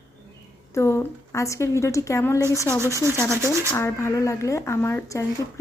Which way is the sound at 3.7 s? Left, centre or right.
Left.